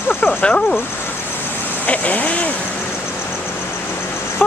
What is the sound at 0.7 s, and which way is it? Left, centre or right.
Vehicle, left.